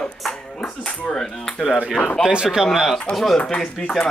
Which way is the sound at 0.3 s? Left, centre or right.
Left.